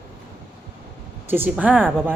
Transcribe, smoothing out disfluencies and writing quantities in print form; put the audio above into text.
75ประมาณ